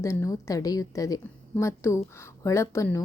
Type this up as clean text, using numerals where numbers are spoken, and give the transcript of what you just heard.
ತಡೆಯುತ್ತದೆ ಮತ್ತು ಹೊಳಪನ್ನು.